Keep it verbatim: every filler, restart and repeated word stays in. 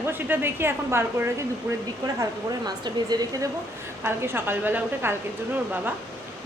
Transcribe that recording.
সেটা দেখি এখন বার করে রেখে দুপুরের দিক করে হালকা করে মাছটা ভেজে রেখে দেবো। কালকে সকালবেলা উঠে কালকের জন্য ওর বাবা।